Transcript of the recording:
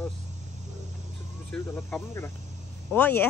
Xíu cho nó thấm cái này. Ủa vậy?